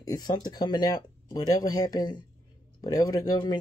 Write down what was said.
It's something coming out. Whatever happened, whatever the government